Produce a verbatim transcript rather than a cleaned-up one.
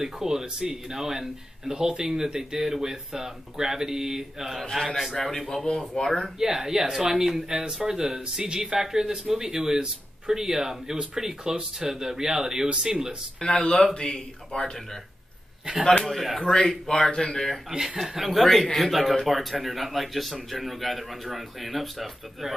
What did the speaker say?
Cool to see, you know, and, and the whole thing that they did with um, gravity. Uh, Oh, she's in that gravity bubble of water. Yeah, yeah. So I mean, as far as the C G factor in this movie, it was pretty. Um, it was pretty close to the reality. It was seamless. And I love the bartender. I thought he was Oh, yeah. a great bartender. Yeah. Great I'm glad they did like a android. bartender, not like just some general guy that runs around cleaning up stuff. But the Right.